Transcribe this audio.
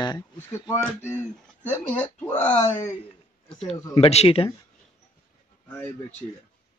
है। उसके quality same ही है, थोड़ा ऐसे ऐसा। बेडशीट है। हाँ, ये बेडशीट है।